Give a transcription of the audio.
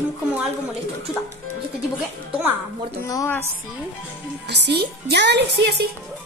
Como algo molesto. Chuta. ¿Y este tipo qué? Toma, muerto. No así. ¿Así? Ya, dale, sí, así.